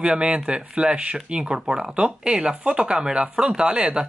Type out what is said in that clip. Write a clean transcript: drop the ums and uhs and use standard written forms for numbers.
Ovviamente flash incorporato, e la fotocamera frontale è da